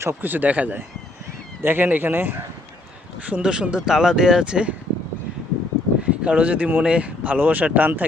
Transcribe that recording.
সব কিছু দেখা যায়। দেখেন এখানে সুন্দর সুন্দর তালা দেয়া আছে। কারো যদি মনে ভালোবাসার টান থাকে।